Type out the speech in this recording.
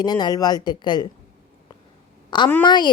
தின நல்வாழ்த்துக்கள். அம்மா.